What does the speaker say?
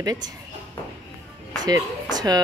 Tiptoe.